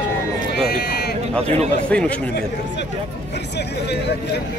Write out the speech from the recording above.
اللهم بارك. عطينو 2800 درهم.